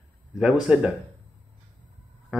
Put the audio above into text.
The Bible said that.